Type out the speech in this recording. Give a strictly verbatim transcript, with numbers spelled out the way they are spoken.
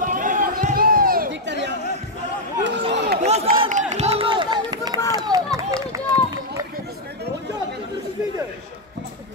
Yiyecekler ya. Bas lan! Lan bas lan Yusuf bas! Hocam kırmızıydı.